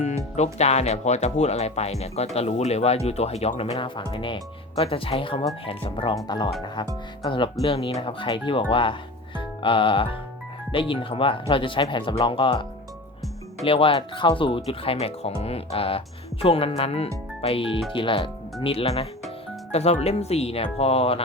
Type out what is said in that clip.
ดกจาเนี่ยพอจะพูดอะไรไปเนี่ยก็จะรู้เลยว่ายูโจฮยอกเนี่ยไม่น่าฟังแน่ๆก็จะใช้คำว่าแผนสำรองตลอดนะครับ ก็สำหรับเรื่องนี้นะครับ ใครที่บอกว่า ได้ยินคำว่าเราจะใช้แผนสำรองก็ เรียกว่าเข้าสู่จุดไคลแม็กซ์ของ ช่วงนั้นๆ ไปทีละนิดแล้วนะ แต่สำหรับเล่ม4เนี่ยพอ